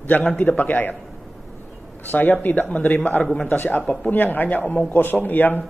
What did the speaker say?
Jangan tidak pakai ayat. Saya tidak menerima argumentasi apapun yang hanya omong kosong yang